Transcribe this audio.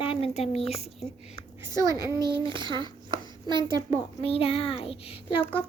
ได้มันจะมีเสียง ส่วนอันนี้นะคะ มันจะบอกไม่ได้ เราก็